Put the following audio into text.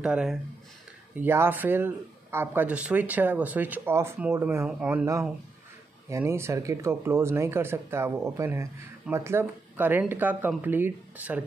रहे, या फिर आपका जो स्विच है वो switch off mode में हो, ऑन ना हो, यानी सर्किट को क्लोज़ नहीं कर सकता, वो ओपन है, मतलब करंट का कंप्लीट सर्किट।